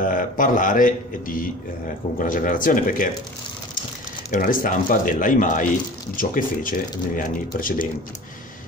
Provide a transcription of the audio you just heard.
Parlare di comunque una generazione, perché è una ristampa della Imai di ciò che fece negli anni precedenti.